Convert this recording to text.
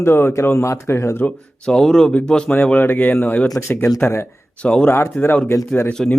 ಕೆಲವೊಂದು ಮಾತುಗಳು ಹೇಳಿದ್ರು. ಸೊ ಅವರು ಬಿಗ್ ಬಾಸ್ ಮನೆ ಒಳಗಡೆಗೆ ಏನು 50 ಲಕ್ಷ ಗೆಲ್ತಾರೆ. ಸೊ ಅವ್ರು ಆಡ್ತಿದ್ದಾರೆ, ಅವ್ರು ಗೆಲ್ತಿದ್ದಾರೆ. ಸೊ.